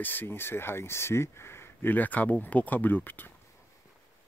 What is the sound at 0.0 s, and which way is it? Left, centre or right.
Speech, left.